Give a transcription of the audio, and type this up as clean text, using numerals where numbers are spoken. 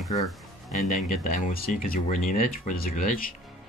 And then get the MOC because you will need it for this glitch.